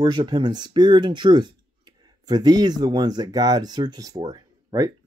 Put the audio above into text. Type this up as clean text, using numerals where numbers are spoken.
Worship him in spirit and truth. For these are the ones that God searches for, right?